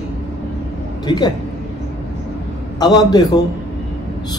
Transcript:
ठीक है। अब आप देखो।